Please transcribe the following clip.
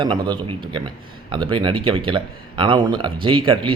நம்ம தான் சொல்லிகிட்டு இருக்கோமே, அந்த போய் நடிக்க வைக்கல. ஆனால் ஒன்று, விஜய்க்கு அட்லீஸ்ட்.